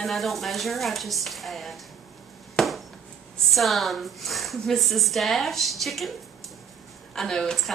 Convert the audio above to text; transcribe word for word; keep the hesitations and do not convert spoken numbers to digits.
And I don't measure, I just add some Missus Dash chicken. I know it's kind